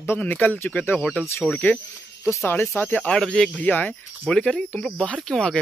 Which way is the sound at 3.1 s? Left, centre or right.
Centre.